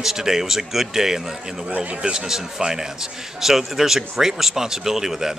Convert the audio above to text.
Today. It was a good day in the world of business and finance. So there's a great responsibility with that.